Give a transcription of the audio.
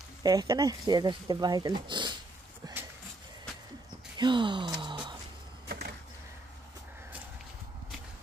Ehkä ne sieltä sitten vähitellen. Joo.